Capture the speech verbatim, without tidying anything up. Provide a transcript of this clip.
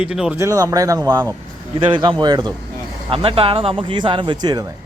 എയ്റ്റിന് original നമ്മുടെ കയ്യിൽ നിന്ന് അങ്ങ് വാങ്ങും, ഇതെടുക്കാൻ പോയെടുത്തു. എന്നിട്ടാണ് നമുക്ക് ഈ സാധനം വെച്ച് തരുന്നത്.